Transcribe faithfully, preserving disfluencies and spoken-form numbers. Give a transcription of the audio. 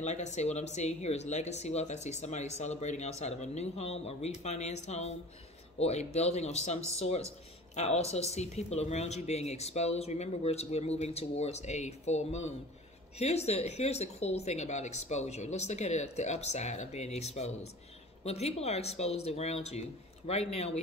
Like I said, what I'm seeing here is legacy wealth. I see somebody celebrating outside of a new home, a refinanced home, or a building of some sorts. I also see people around you being exposed. Remember, we're, we're moving towards a full moon. Here's the, here's the cool thing about exposure. Let's look at it at the upside of being exposed. When people are exposed around you, right now we